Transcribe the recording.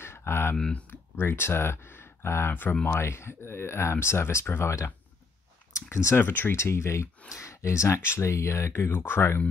router from my service provider. ConservatoryTV is actually a Google Chrome